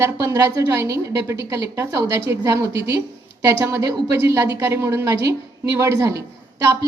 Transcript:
2015चं joining, deputy collector, 14ची exam होती ती, त्याच्यामध्ये उपजिल्हाधिकारी म्हणून माझी निवड झाली. तर आपल्या